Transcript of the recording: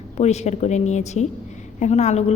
পরিষ্কার করে নিয়েছি। এখন আলুগুলো।